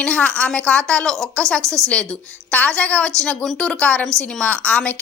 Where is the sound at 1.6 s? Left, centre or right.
Right.